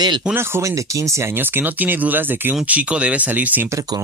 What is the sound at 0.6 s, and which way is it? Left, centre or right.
Speech, right.